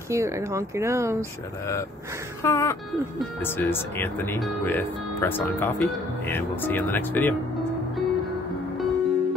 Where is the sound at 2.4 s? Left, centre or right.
Centre.